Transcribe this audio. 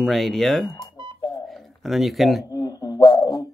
Radio, and then you can